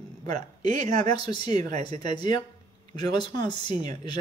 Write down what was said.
Voilà. Et l'inverse aussi est vrai, c'est-à-dire je reçois un signe.